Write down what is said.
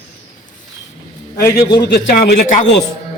এই যে গরুদের চাম, এটা কাগজ।